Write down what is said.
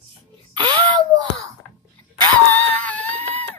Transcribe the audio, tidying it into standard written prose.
Owl! Owl!